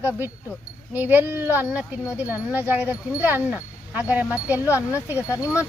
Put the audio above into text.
ಬಿಟ್ಟು ನೀವೆಲ್ಲೂ ಅನ್ನ ತಿನ್ನೋದಿಲ್ಲ. ನನ್ನ ಜಾಗದಲ್ಲಿ ತಿಂದರೆ ಅನ್ನ, ಹಾಗಾದ್ರೆ ಮತ್ತೆಲ್ಲೂ ಅನ್ನ ಸಿಗ ಸರ್. ನಿಮ್ಮ.